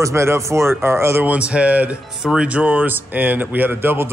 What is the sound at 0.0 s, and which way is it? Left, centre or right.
Speech, right.